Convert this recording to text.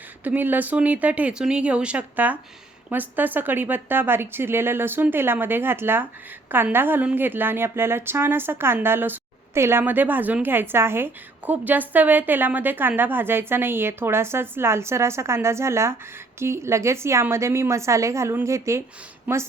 तुम्ही लसूण इथं ठेचूनही घेऊ शकता. मस्त असा कढीपत्ता, बारीक चिरलेला लसूण तेलामध्ये घातला, कांदा घालून घेतला आणि आपल्याला छान असा कांदा लसूण तेलामध्ये भाजून घ्यायचा आहे. खूप जास्त वेळ तेलामध्ये कांदा भाजायचा नाही आहे, थोडासाच लालसर असा कांदा झाला की लगेच यामध्ये मी मसाले घालून घेते. मस्त.